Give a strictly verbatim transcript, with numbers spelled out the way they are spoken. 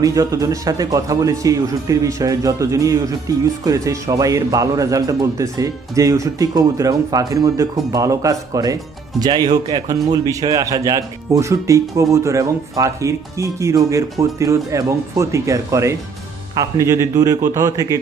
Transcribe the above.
আমি যতজনের সাথে কথা বলেছি এই ওষুধটির বিষয়ে, যতজনই এই ওষুধটি ইউজ করেছে সবাই এর ভালো রেজাল্ট বলতেছে যে এই ওষুধটি কবুতর এবং পাখির মধ্যে খুব ভালো কাজ করে। যাই হোক, এখন মূল বিষয়ে আসা যাক। ওষুধটি কবুতর এবং পাখির কি কি রোগের প্রতিরোধ এবং প্রতিকার করে। আপনি যদি দূরে কোথাও থেকে